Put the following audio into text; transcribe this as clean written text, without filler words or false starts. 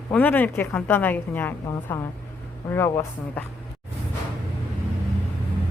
오늘은 이렇게 간단하게 그냥 영상을 올려보았습니다.